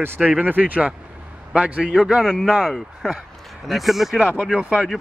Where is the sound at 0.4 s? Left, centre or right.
Right; by 2.2 s centre.